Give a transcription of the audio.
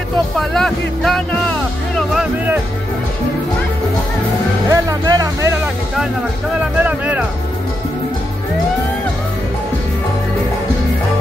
Para la gitana. Aquí nomás, mire. Es la mera, mera la gitana es la mera, mera.